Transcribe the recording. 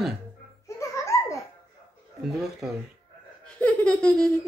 Fındıq harandır? Fındıq axtarır.